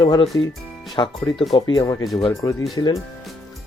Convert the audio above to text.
ভারতী স্বাক্ষরিত কপি আমাকে জোগাড় করে দিয়েছিলেন।